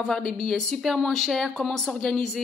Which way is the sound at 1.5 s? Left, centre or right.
Centre.